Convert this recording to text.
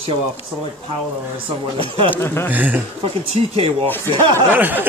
Show up, someone like Paolo or someone. Fucking TK walks in.